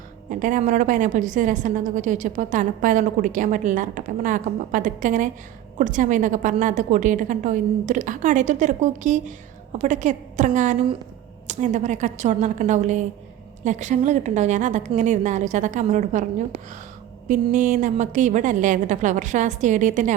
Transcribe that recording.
എന്നിട്ട് ഞാൻ അമ്മനോട് pineapple juice രസമുണ്ടോയെന്നൊക്കെ ചോദിച്ചപ്പോൾ തണുപ്പായതുകൊണ്ട് കുടിക്കാൻ പറ്റില്ല കേട്ടോ. അപ്പം നമ്മൾ ആക്കുമ്പോൾ പതുക്കെ അങ്ങനെ കുടിച്ചാൽ മതി എന്നൊക്കെ പറഞ്ഞാൽ അത് കൂട്ടിയിട്ട് കണ്ടോ എന്തൊരു ആ കടയത്തൊരു തിരക്ക് നോക്കി. അവിടെയൊക്കെ എത്രങ്ങാനും എന്താ പറയുക കച്ചവടം നടക്കണ്ടാവില്ലേ, ലക്ഷങ്ങൾ കിട്ടുന്നുണ്ടാവും. ഞാൻ അതൊക്കെ ഇങ്ങനെ ഇരുന്ന് ആലോചിച്ചു, അതൊക്കെ അമ്മനോട് പറഞ്ഞു. പിന്നെ നമുക്ക് ഇവിടെ അല്ലായിരുന്നു കേട്ടോ ഫ്ലവർ ഷോ, ആ സ്റ്റേഡിയത്തിന്റെ.